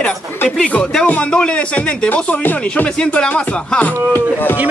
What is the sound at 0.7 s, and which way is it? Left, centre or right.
Speech, left.